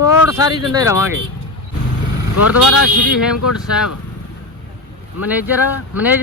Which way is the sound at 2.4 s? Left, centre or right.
Left.